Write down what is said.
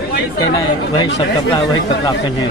कहना है वही सब कपड़ा, वही कपड़ा पहने।